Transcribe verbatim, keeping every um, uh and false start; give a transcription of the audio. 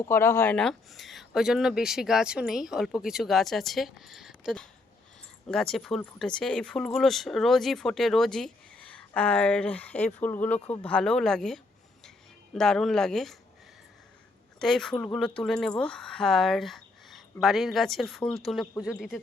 করা হয় না, ওই জন্য বেশি গাছও নেই, অল্প কিছু গাছ আছে। তো গাছে ফুল ফুটেছে, এই ফুলগুলো রোজই ফোটে, রোজই। আর এই ফুলগুলো খুব ভালোও লাগে, দারুণ লাগে। তো এই ফুলগুলো তুলে নেব। আর বাড়ির গাছের ফুল তুলে পুজো দিতে।